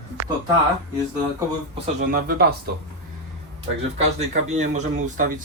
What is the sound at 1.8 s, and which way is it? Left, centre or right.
Speech, right.